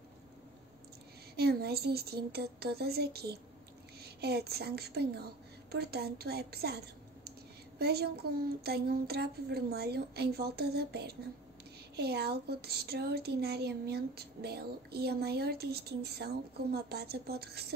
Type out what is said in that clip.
É a mais distinta de todas aqui. É de sangue espanhol, portanto é pesada. Vejam como tem um trapo vermelho em volta da perna. É algo de extraordinariamente belo e a maior distinção que uma pata pode receber.